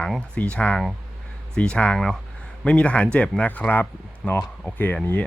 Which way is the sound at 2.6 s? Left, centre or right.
Centre.